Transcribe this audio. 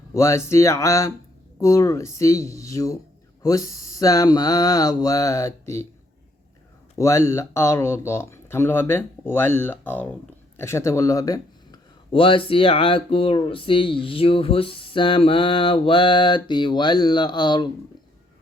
ওয়াসিআ কুরসিয়্যু হুস-সামাওয়াতি ওয়াল আরদ, থামলে হবে ওয়াল আরদ, একসাথে বললে হবে ওয়াসিআ কুরসিয়্যুহুস সামাওয়াতি ওয়াল আরদ।